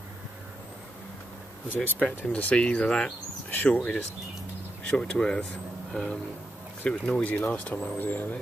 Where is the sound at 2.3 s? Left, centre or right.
Left.